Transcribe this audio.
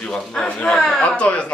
No, nieważne. A to jest.